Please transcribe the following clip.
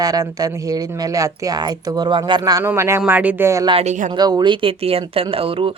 ಅಂತಂದು ಹೇಳಿದ ಮೇಲೆ ಅತ್ತೆ ಆಯ್ತು ತಗೋರ್ವ, ಹಂಗಾರೆ ನಾನು ಮನ್ಯಾಗ ಮಾಡಿದ್ದೆ ಎಲ್ಲ ಅಡಿಗೆ ಹಂಗೆ ಉಳಿತೈತಿ ಅಂತಂದು ಅವರು.